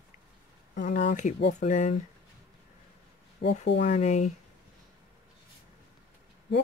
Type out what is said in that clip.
And I'll keep waffling. Waffle Annie.